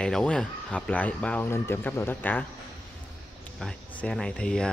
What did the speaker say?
Đầy đủ ha, hợp lại bao an ninh trộm cắp đồ tất cả. Rồi xe này thì.